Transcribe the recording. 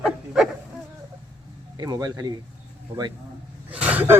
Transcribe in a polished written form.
ए, mobile खाली घे, mobile.